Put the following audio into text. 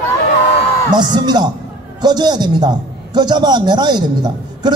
맞습니다. 꺼져야 됩니다. 꺼잡아 내놔야 됩니다.